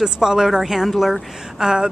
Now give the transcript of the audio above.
Just followed our handler.